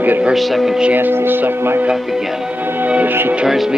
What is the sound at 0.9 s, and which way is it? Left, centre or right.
Speech, right.